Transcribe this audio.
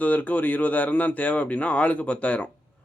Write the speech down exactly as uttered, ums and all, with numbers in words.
ஒரு இருபதாயிரம் தான் தேவை அப்படின்னா ஆளுக்கு பத்தாயிரம்.